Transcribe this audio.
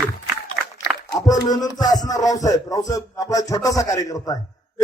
आपला लोणंदचा असणार रावसाहेब, रावसाहेब आपला छोटासा कार्यकर्ता आहे.